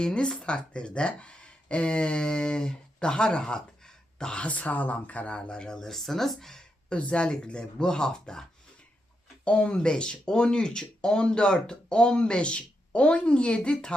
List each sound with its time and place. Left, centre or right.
0.0 s speech: left
4.4 s speech: left
5.3 s speech: left; by 6.7 s centre
6.9 s speech: left
9.4 s speech: left